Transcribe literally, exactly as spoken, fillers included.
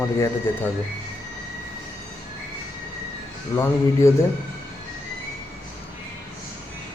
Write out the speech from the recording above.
আমাদেরকে একটা যেতে হবে লং ভিডিওতে।